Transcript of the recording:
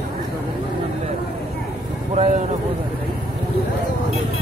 Ikkure eo ṇe.